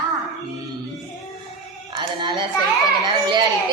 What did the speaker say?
அதனால் சரி கொஞ்ச நேரம் விளையாடிட்டு.